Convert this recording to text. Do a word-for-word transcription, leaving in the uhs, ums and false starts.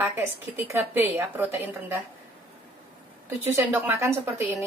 Pakai segitiga B ya, protein rendah. tujuh sendok makan seperti ini.